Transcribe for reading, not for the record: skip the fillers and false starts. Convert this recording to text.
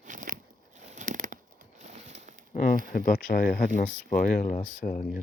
No, chyba trzeba jechać na swoje lasy, a nie.